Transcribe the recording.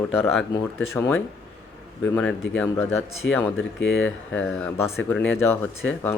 ওটার আগ মুহূর্তের সময় বিমানের দিকে আমরা যাচ্ছি। আমাদেরকে বাসে করে নিয়ে যাওয়া হচ্ছে।